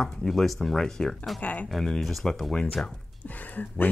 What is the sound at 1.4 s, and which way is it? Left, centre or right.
Speech, left.